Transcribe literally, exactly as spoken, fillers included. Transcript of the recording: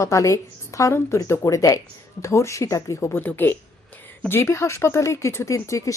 হাসপাতালে স্থানান্তরিত করে দেয় ধর্ষিতা গৃহবধূকে। জিবি হাসপাতালে কিছুদিন চিকিৎসা।